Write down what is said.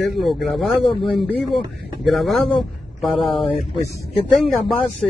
Hacerlo grabado, no en vivo, grabado, para pues que tenga más.